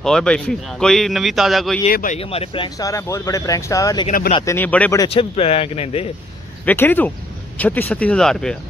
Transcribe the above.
और भाई फिर कोई ਨਵੀਂ ਤਾਜ਼ਾ कोई? ये भाई हमारे प्रैंक स्टार हैं, बहुत बड़े प्रैंक स्टार हैं, लेकिन अब बनाते नहीं है। बड़े बड़े अच्छे प्रैंक ने दे। ਵੇਖੇ नहीं तू? 36-36 हज़ार रुपया।